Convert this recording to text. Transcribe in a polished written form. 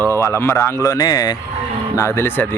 వాళ్ళమ్మ రాంగ్లోనే నాకు తెలిసి అది.